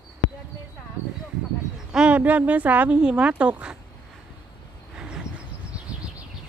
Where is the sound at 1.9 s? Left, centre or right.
Centre.